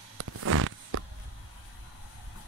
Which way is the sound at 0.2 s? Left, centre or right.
Right.